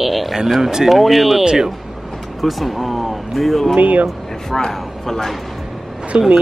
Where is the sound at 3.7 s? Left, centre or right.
Right.